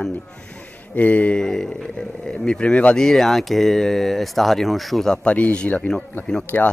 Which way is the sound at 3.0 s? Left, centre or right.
Centre.